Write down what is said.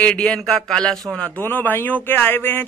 एडियन का काला सोना। दोनों भाइयों के आए हुए हैं।